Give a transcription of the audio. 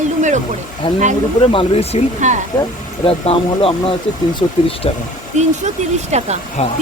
হ্যান্ডলুমের ওপরে। হ্যান্ডলুমের উপরে mulberry silk. হ্যাঁ। এটার দাম হলো আপনার হচ্ছে 330 টাকা। 330 টাকা। হ্যাঁ।